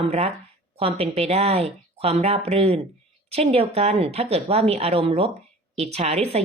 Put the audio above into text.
รัก ความเป็นไปได้ ความราบรื่น เช่นเดียวกัน ถ้าเกิดว่ามีอารมณ์ลบ อิจฉาริษ